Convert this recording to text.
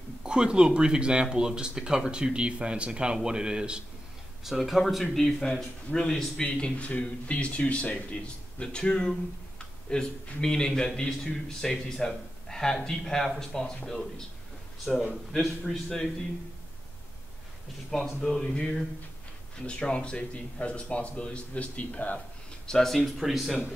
Quick little brief example of just the cover two defense and kind of what it is. So the cover two defense really is speaking to these two safeties. The two is meaning that these two safeties have deep half responsibilities. So this free safety has responsibility here, and the strong safety has responsibilities to this deep half. So that seems pretty simple.